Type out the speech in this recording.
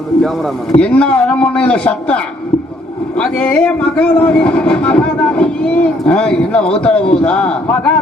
என்ன அரண்மனையில சத்தம்? அதே மகாதாதி, மகாதாதி. என்ன வகுத்தால போகுதா? மகா.